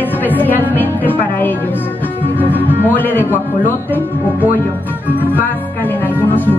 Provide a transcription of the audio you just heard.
Especialmente para ellos. Mole de guajolote o pollo, páscal en algunos.